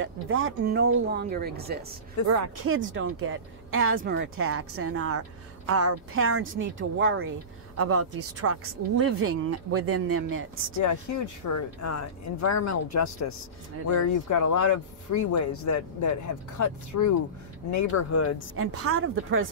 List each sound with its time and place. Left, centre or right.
0.0 s speech: right
10.8 s speech: left
18.6 s speech: right